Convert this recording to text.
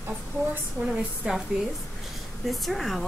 Of course, one of my stuffies, Mr. Owl.